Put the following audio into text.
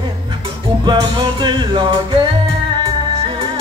Ou pa mandé lagè.